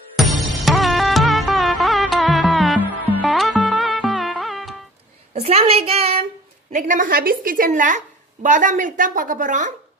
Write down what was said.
அஸ்ஸலாமு அலைக்கும். இன்னைக்கு நம்ம ஹபீஸ் கிச்சனில் பாதாம் மில்க் தான் பார்க்க போகிறோம்.